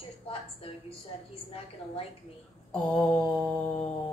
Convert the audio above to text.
Your thoughts, though, you said he's not going to like me. Oh.